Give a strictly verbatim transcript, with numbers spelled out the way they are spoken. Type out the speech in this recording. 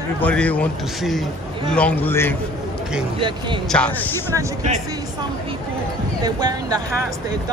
Everybody want to see long live King Yeah, King. Charles. Yeah, even as you can see, some people, they're wearing the hats, they're.